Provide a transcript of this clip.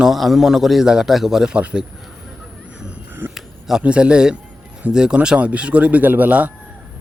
আমি মনে করি এই জায়গাটা একেবারে পারফেক্ট। আপনি চাইলে যে কোনো সময়, বিশেষ করে বিকালবেলা।